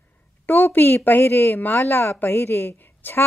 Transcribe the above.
टोपी पहिरे माला पहिरे।